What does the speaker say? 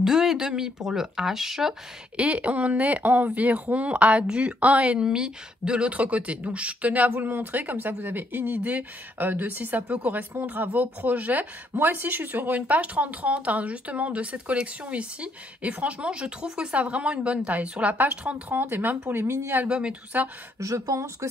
2,5 pour le H et on est environ à du 1,5 de l'autre côté. Donc je tenais à vous le montrer, comme ça vous avez une idée de si ça peut correspondre à vos projets. Moi ici je suis sur une page 30-30 hein, justement de cette collection ici et franchement je trouve que ça a vraiment une bonne taille. Sur la page 30-30 et même pour les mini-albums et tout ça, je pense que